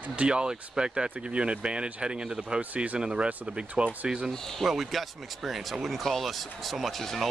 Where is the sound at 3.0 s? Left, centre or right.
Right.